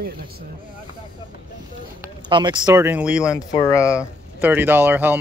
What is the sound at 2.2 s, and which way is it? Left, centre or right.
Speech, centre.